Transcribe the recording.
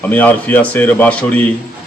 আমি অরফিয়াসের বাঁশরি।